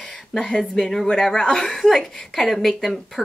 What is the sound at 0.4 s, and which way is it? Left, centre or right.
A woman's voice, centre.